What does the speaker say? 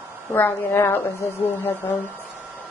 Rocking it out with his new headphones.